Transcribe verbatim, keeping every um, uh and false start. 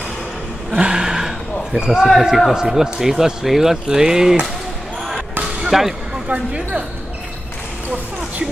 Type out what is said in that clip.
喝水，喝水，喝水，喝水，喝水，喝水，加油！我感觉的，我上去。